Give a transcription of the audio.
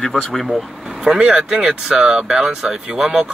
Delivers way more. For me, I think it's a balance. If you want more